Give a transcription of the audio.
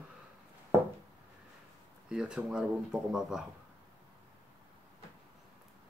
Y este es un árbol un poco más bajo.